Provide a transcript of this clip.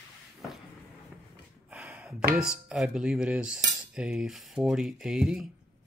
This, I believe it is a 4080.